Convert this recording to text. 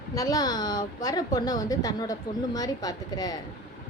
நல்லா வர பொண்ணை வந்து தன்னோட பொண்ணு மாதிரி பார்த்துக்கிற.